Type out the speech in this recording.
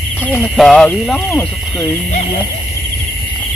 Nó khờ dữ lắm mà sao kỳ vậy?